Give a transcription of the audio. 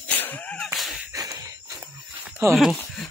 Oh.